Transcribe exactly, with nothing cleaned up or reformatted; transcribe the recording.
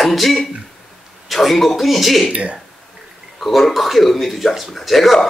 단지 저인 것 뿐이지 예. 그거를 크게 의미 두지 않습니다. 제가.